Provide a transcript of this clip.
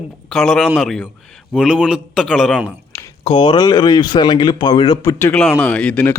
കളറാണെന്നറിയോ? വെളുവെളുത്ത കളറാണ്. Coral reefs അല്ലെങ്കിൽ പവിഴപ്പുറ്റുകളാണ് ഇതിന്.